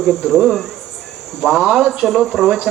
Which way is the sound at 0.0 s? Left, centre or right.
Centre.